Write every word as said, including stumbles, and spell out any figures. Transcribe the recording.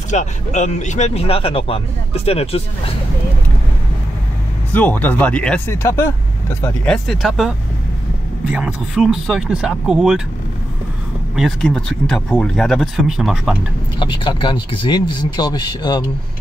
Klar, ähm, ich melde mich nachher nochmal. Bis dann, tschüss. So, das war die erste Etappe. Das war die erste Etappe. Wir haben unsere Führungszeugnisse abgeholt. Und jetzt gehen wir zu Interpol. Ja, da wird's für mich nochmal spannend. Habe ich gerade gar nicht gesehen. Wir sind, glaube ich, ähm,